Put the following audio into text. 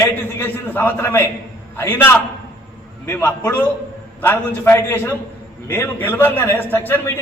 AITC గెలిచిన సంవత్సరమే అయినా మేము అప్పుడు దాని గురించి ఫైట్ చేసినాం. మేము గెలవంగానే స్ట్రక్చర్ మీటింగ్.